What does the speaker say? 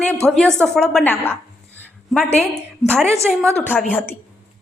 ભવ્ય સફળ બનાવવા માટે ભારે જહેમત ઉઠાવી હતી.